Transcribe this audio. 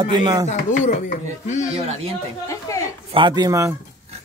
Fátima. Está duro, viejo. Y ahora diente. Fátima.